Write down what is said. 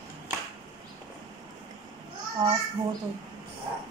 Of both.